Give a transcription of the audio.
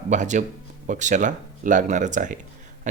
भाजप पक्षाला लागणारच आहे.